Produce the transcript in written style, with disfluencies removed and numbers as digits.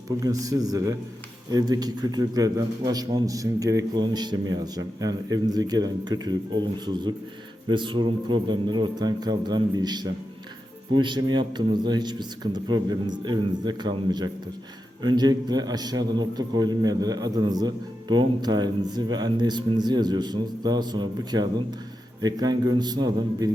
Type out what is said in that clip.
Bugün sizlere evdeki kötülüklerden ulaşmanız için gerekli olan işlemi yazacağım. Yani evinize gelen kötülük, olumsuzluk ve sorun problemleri ortadan kaldıran bir işlem. Bu işlemi yaptığımızda hiçbir sıkıntı probleminiz evinizde kalmayacaktır. Öncelikle aşağıda nokta koyduğum yerlere adınızı, doğum tarihinizi ve anne isminizi yazıyorsunuz. Daha sonra bu kağıdın ekran görüntüsünü alın.